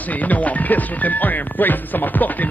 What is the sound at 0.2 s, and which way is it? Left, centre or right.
Speech, left.